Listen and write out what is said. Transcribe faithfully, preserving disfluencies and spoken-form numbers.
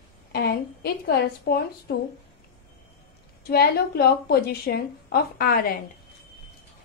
and it corresponds to twelve o'clock position of R end.